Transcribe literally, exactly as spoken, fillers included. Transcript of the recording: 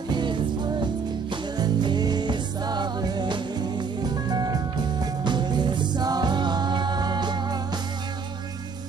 His words, killing me softly with his song.